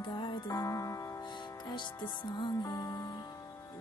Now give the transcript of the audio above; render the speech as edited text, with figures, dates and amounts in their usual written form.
Garden, kashti songi.